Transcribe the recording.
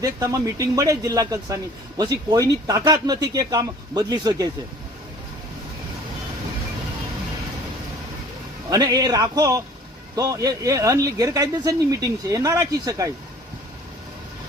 અધ્યક્ષતામાં મિટિંગ મળે જિલ્લા કક્ષાની, પછી કોઈની તાકાત નથી કે કામ બદલી શકે છે. અને એ રાખો તો એ ગેરકાયદેસરની મિટિંગ છે, એ ના રાખી શકાય.